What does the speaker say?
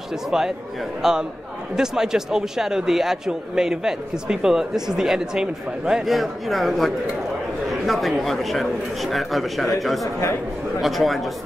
This fight. Yeah. This might just overshadow the actual main event because people, this is the entertainment fight, right? Yeah, you know, like nothing will overshadow Joseph. I try and just